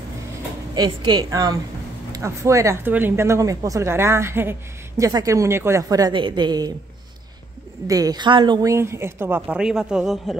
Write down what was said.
Es que afuera estuve limpiando con mi esposo el garaje. Ya saqué el muñeco de afuera de Halloween. Esto va para arriba, todo.